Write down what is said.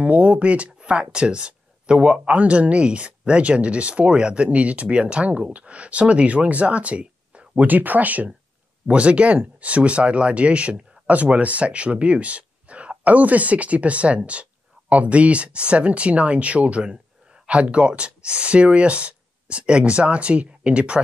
Morbid factors that were underneath their gender dysphoria that needed to be untangled. Some of these were anxiety, were depression, was again suicidal ideation, as well as sexual abuse. Over 60% of these 79 children had got serious anxiety and depression.